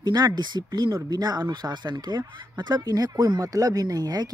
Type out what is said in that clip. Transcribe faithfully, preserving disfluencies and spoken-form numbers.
बिना डिसिप्लिन और बिना अनुशासन के, मतलब इन्हें कोई मतलब ही नहीं है। कि।